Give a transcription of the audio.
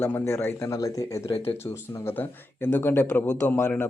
మంది రైతన్నలు అయితే ఎదురైతే చూస్తున్నాం కదా. ఎందుకంటే ప్రభుత్వం మారిన.